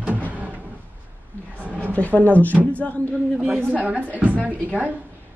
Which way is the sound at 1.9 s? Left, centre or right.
Left.